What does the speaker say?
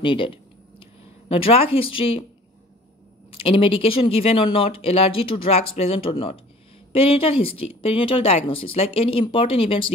Needed. Now drug history, any medication given or not, allergy to drugs present or not. Perinatal history, perinatal diagnosis, like any important events.